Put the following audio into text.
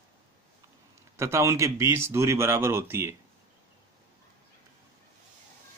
तथा उनके बीच दूरी बराबर होती है।